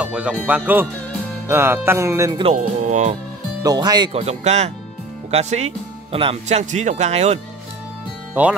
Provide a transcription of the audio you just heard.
Của dòng vang cơ tăng lên cái độ hay của giọng ca của ca sĩ, nó làm trang trí giọng ca hay hơn. Đó.